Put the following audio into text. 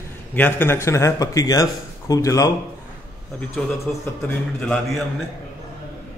Gas connection है, पक्की gas, खूब जलाओ। अभी 1470 यूनिट जला दिया हमने।